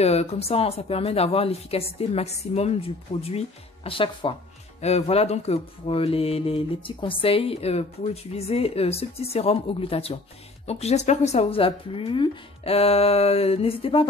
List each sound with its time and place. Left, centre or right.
0.0 s speech: left